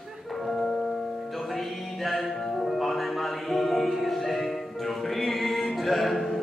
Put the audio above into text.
Dobrý den, pane malíři. Dobrý den.